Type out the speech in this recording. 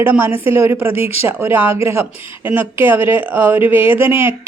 മനസ്സിലെ ഒരു പ്രതീക്ഷ, ഒരാഗ്രഹം എന്നൊക്കെ അവർ ഒരു വേദനയൊക്കെ.